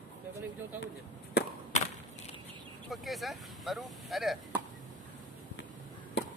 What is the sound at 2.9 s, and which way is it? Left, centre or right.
Speech, centre.